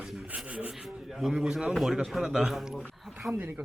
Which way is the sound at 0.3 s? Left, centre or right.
Centre.